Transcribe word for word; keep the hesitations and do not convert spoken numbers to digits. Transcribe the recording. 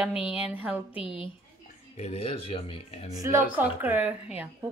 Yummy and healthy. It is yummy and it Slow is healthy. Cooker. Yeah.